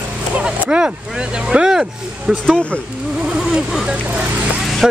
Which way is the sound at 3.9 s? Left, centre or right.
Right.